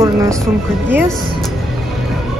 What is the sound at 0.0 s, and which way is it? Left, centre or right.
Speech, centre.